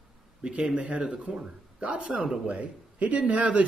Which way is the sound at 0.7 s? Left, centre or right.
Right.